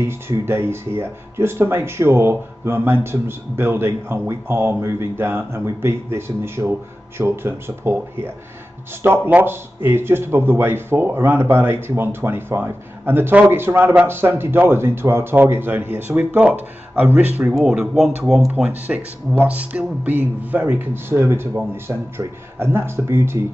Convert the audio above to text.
These 2 days here, just to make sure the momentum's building and we are moving down and we beat this initial short-term support here. Stop loss is just above the wave 4, around about 81.25, and the target's around about $70 into our target zone here. So we've got a risk reward of 1 to 1.6 while still being very conservative on this entry, and that's the beauty.